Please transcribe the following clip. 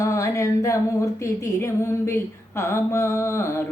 ആനന്ദമൂർത്തി തിരുമുമ്പിൽ ആമാറു.